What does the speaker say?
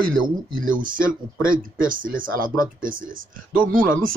Il est où? Il est au ciel, auprès du Père Céleste, à la droite du Père Céleste. Donc nous, là, nous